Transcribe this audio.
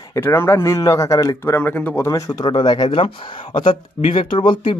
এটার আমরা নির্ণায়ক আকারে লিখতে পারি। আমরা কিন্তু প্রথমে সূত্রটা দেখাই দিলাম, অর্থাৎ বি ভেক্টর বলতে।